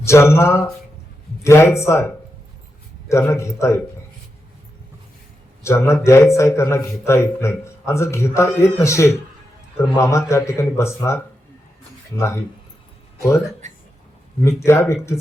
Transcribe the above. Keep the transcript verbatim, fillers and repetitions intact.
ज्यांना द्यायचं आहे त्यांना घेता येत नाही, ज्यांना द्यायचं आहे त्यांना घेता येत नाही. आणि जर घेता येत नसेल तर मामा त्या ठिकाणी बसणार नाही. पण मी त्या व्यक्तीचा.